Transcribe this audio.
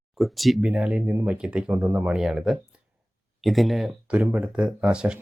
കൊച്ചി ബിനാലെയിൽ നിന്നും വൈക്കത്തേക്ക് കൊണ്ടുവന്ന മണിയാണിത്. ഇതിന് തുരുമ്പെടുത്ത് നാശനഷ്ടം.